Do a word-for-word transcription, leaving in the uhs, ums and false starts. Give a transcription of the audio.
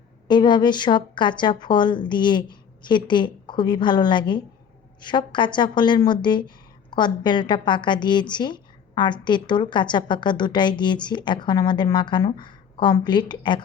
এভাবে সব কাঁচা ফল দিয়ে খেতে খুবই ভালো লাগে। সব কাঁচা ফলের মধ্যে কদবেলটা পাকা দিয়েছি আর তেঁতুল কাঁচা পাকা দুটাই দিয়েছি। এখন আমাদের মাখানো কমপ্লিট। এখন।